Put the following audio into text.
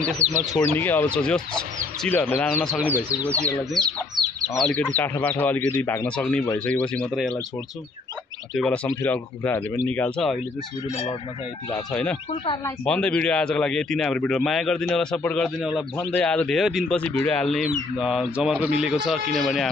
त्यसपछि म छोड्ने कि अब जो चिलहरूले लान नसक्ने भइसकेपछि यसलाई चाहिँ अलिकति टाठो बाठो अलिकति भाग्न सक्ने भइसकेपछि मात्रै यसलाई छोड्छु। त्यो बेलासम्म फेरि अर्को कुखुराहरूले पनि निकाल्छ। अहिले चाहिँ सुरुमा लटमा चाहिँ यति भएको छ होइन। भन्दै भिडियो आजको लागि यति नै। हाम्रो भिडियो माया गरिदिनु होला, सपोर्ट गरिदिनु होला भन्दै आज धेरै दिनपछि भिडियो हाल्ने जमर्को मिलेको छ, किनभने।